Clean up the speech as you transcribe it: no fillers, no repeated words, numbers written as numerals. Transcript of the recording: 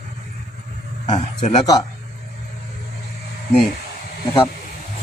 เสร็จแล้วก็ นี่นะครับ